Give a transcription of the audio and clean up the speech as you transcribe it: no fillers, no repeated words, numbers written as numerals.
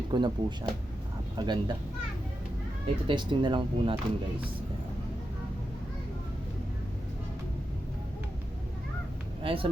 Ko na po siya. Napakaganda. Ito testing na lang po natin, guys. Ayan. Ayan sa